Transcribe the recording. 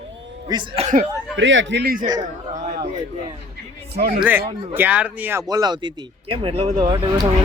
પ્રિયા ખીલી છે કાંઈ? લે, ક્યારની આ બોલાવતી હતી. કેમ એટલો બધો વાટે બેઠો?